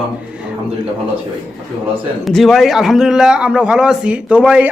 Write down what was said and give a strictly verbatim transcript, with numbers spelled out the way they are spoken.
আলহামদুলিল্লাহ ভালো আছি ভাই, আপনি ভালো আছেন? জি ভাই, আলহামদুলিল্লাহ আমরা ভালো আছি। তো ভাই।